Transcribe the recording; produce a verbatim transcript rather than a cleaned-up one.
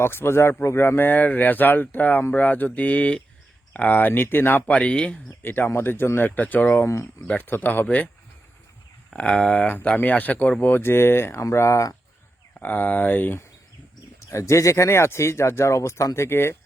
কক্সবাজার প্রোগ্রামের রেজাল্টটা আমরা যদি আহ, নিতে না পারি, এটা আমাদের জন্য একটা চরম ব্যর্থতা হবে। আহ, তা আমি আশা করব যে আমরা আহ, যে যেখানে আছি, যার যার অবস্থান থেকে।